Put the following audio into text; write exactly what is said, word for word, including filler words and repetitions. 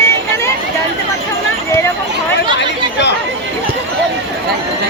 এখানে জানতে পারতাম না যে এরকম হয়।